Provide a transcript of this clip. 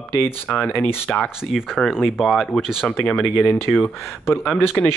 Updates on any stocks that you've currently bought, which is something I'm going to get into. But I'm just going to